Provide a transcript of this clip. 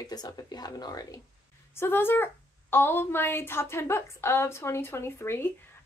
Pick this up if you haven't already. So those are all of my top 10 books of 2023.